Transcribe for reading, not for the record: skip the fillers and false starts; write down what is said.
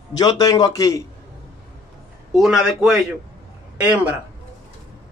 Yo tengo aquí una de cuello, hembra.